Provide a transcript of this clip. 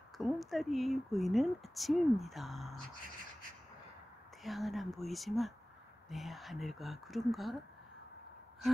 그믐달이 보이는 아침입니다. 태양은 안 보이지만 네, 하늘과 구름과.